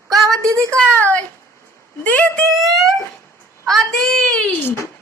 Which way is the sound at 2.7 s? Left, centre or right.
Centre.